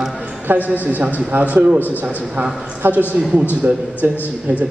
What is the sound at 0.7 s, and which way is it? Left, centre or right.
A woman's voice, right.